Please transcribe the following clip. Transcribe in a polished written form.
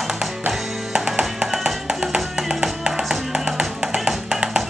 Get back to where you once belonged. Get back.